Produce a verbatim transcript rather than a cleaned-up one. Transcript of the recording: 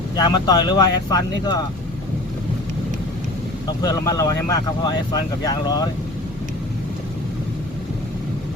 ยางมะตอยหรือว่าแอสฟัลต์นี่ก็ ต้องเพื่อระมัดระวังให้มากครับเพราะว่าแอสฟัลต์กับยางล้อเนี่ย